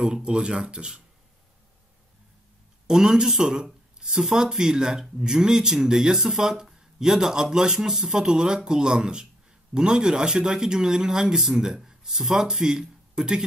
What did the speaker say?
Olacaktır. 10. soru. Sıfat fiiller cümle içinde ya sıfat ya da adlaşmış sıfat olarak kullanılır. Buna göre aşağıdaki cümlelerin hangisinde sıfat fiil öteki